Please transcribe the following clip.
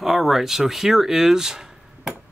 All right, so here is